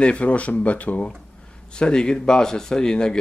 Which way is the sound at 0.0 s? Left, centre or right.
Left.